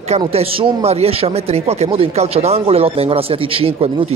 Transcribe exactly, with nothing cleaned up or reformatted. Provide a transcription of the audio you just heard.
Kanouté Summa riesce a mettere in qualche modo in calcio d'angolo e vengono assegnati cinque minuti.